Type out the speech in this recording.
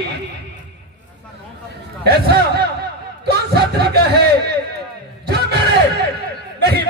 ऐसा कौन सा तरीका है जो मैंने नहीं।